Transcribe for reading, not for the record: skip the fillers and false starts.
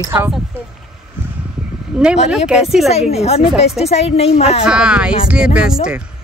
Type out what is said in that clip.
खाओ। नहीं मतलब कैसी लगेगी और नहीं पेस्टिसाइड नहीं मार। हाँ, इसलिए बेस्ट है।